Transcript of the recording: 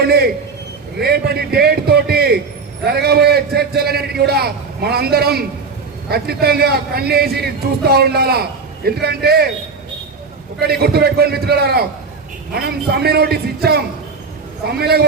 రేపటి డేట్ తోటి జరగబోయే చర్చలన్నిటి కూడా మనందరం ఖచ్చితంగా కన్నేసి చూస్తూ ఉండాలా. ఎందుకంటే ఒకటి గుర్తుపెట్టుకోండి మిత్రులారా, మనం సమ్మె నోటీస్ ఇచ్చాం. సమ్మెలకు.